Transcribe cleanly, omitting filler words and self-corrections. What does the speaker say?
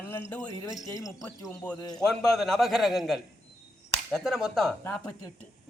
12 ஒரு 27 39. 9 நவகிரகங்கள். எத்தனை மொத்தம்? 48.